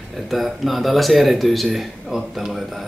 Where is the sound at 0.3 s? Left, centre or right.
Centre.